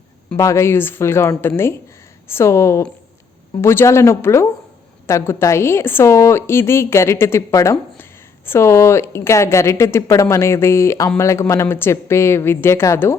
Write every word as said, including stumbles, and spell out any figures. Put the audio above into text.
బాగా యూజ్ఫుల్గా ఉంటుంది. సో భుజాల నొప్పులు తగ్గుతాయి. సో ఇది గరిటె తిప్పడం. సో ఇంకా గరిటె తిప్పడం అనేది అమ్మలకు మనము చెప్పే విద్య కాదు.